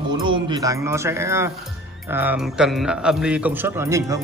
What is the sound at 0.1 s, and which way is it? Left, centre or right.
A man's voice, centre.